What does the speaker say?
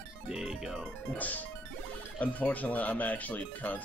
There you go. Unfortunately, I'm actually